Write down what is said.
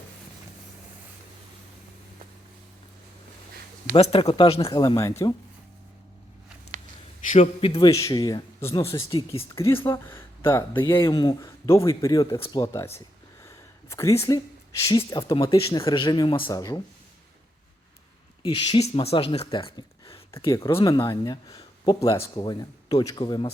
Без трикотажних елементів, що підвищує зносостійкість крісла та дає йому довгий період експлуатації. В кріслі 6 автоматичних режимів масажу і 6 масажних технік, такі як розминання, поплескування, точковий масаж.